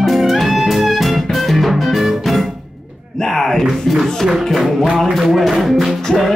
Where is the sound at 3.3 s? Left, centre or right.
Centre.